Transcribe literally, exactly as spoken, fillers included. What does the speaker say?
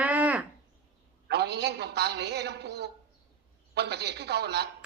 เอาเฮงๆปังๆเลยน้ำปู คนประเทศคือเก่านะ